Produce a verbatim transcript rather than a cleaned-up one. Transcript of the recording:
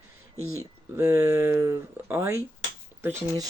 І, е, I, точніше.